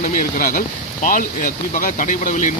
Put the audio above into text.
இருக்கிறார்கள். பால் குறிப்பாக தடைபடவில்லை.